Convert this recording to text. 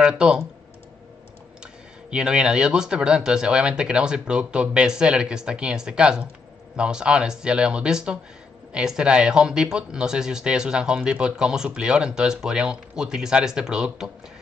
Todo. Y uno viene a 10 boosters, ¿verdad? Entonces obviamente queremos el producto bestseller que está aquí en este caso. Vamos a este ya lo habíamos visto. Este era de Home Depot. No sé si ustedes usan Home Depot como suplidor, entonces podrían utilizar este producto.